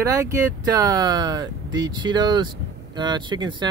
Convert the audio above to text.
Could I get the Cheetos chicken sandwich?